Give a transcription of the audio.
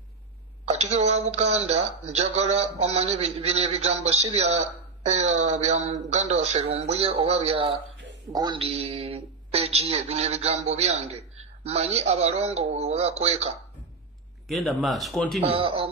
Katikkiro wa Buganda, njagala omanye bino ebigambo si bya muganda waffe Lumbuye oba bya gundi page ye, bino ebigambo byange. Mmanyi abalongo we bakweka. Genda maaso, continue.